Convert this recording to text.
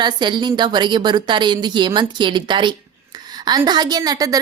ಸೆಲ್ನಿಂದ ಹೊರಗೆ ಬರುತ್ತಾರೆ ಎಂದು ಹೇಮಂತ್ ಹೇಳಿದ್ದಾರೆ. ಅಂದಹಾಗೆ ನಟ.